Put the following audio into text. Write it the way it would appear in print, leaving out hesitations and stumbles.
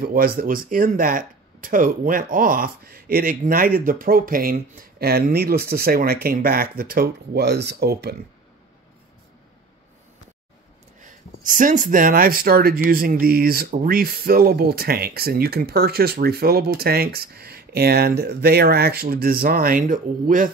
It was that was in that tote went off. It ignited the propane, and needless to say, when I came back, the tote was open. Since then, I've started using these refillable tanks, and you can purchase refillable tanks, and they are actually designed with